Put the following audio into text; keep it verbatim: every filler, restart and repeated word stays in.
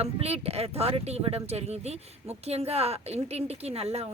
Complete authority ఇవ్వడం జరిగింది. ముఖ్యంగా ఇంటింటికి నల్లా.